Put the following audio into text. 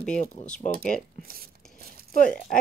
Be able to smoke it. But I